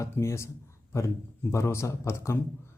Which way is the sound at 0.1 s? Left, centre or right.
Left.